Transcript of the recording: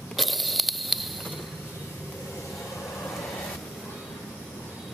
(no speech)